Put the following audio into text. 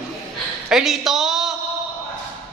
Erlito!